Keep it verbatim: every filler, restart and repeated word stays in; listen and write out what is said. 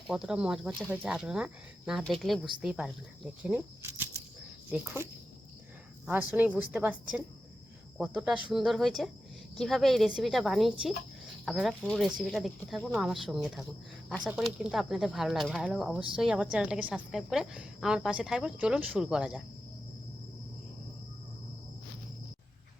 কতটা মচমচে হয়েছে আপনারা না দেখলে বুঝতেই পারবেন না। দেখে নিন, দেখুন, আওয়াজ শুনেই বুঝতে পারছেন কতটা সুন্দর হয়েছে। কিভাবে এই রেসিপিটা বানিয়েছি আপনারা পুরো রেসিপিটা দেখতে থাকুন ও আমার সঙ্গে থাকুন। আশা করি কিন্তু আপনাদের ভালো লাগবে। ভালো লাগবে অবশ্যই আমার চ্যানেলটাকে সাবস্ক্রাইব করে আমার পাশে থাকবেন। চলুন শুরু করা যাক।